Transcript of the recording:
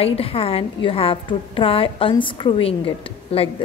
Right hand you have to try unscrewing it like this.